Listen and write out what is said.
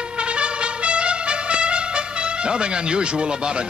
Nothing unusual about a